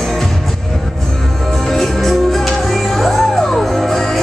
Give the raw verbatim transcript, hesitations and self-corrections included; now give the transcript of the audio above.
You can go your own way.